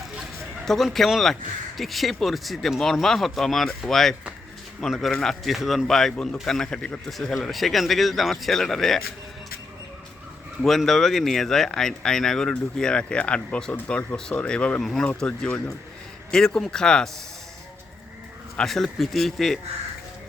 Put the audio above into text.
তখন কেমন লাগবে? ঠিক সেই পরিস্থিতিতে মর্মাহত আমার ওয়াইফ, মনে করেন আত্মীয় স্বজন, ভাই বন্ধু কান্নাকাটি করতেছে ছেলেরা। সেখান থেকে যদি আমার ছেলেটারে গোয়েন্দা বিভাগে নিয়ে যায়, আয়নাঘরে ঢুকিয়ে রাখে 8 বছর 10 বছর, এভাবে মানবতার জীবন, এরকম খাস আসলে পৃথিবীতে।